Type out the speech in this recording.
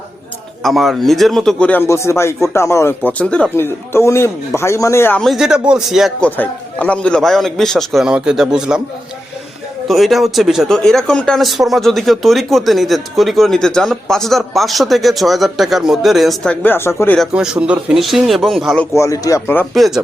আমার নিজের মতো করে আমি বলছি ভাই এই কোডটা আমার অনেক পছন্দের, আপনি তো উনি ভাই মানে আমি যেটা বলছি এক কথায় আলহামদুলিল্লাহ ভাই অনেক বিশ্বাস করেন আমাকে, এটা বুঝলাম। তো এটা হচ্ছে বিষয়। তো এরকম ট্রান্সফরমার যদি কেউ তৈরি করে নিতে চান 5500 থেকে 6000 টাকার মধ্যে রেঞ্জ থাকবে। আশা করি এরকমই সুন্দর ফিনিশিং এবং ভালো কোয়ালিটি আপনারা পেয়ে যাবেন।